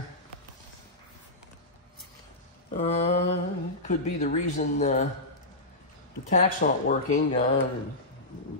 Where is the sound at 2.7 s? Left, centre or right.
Centre.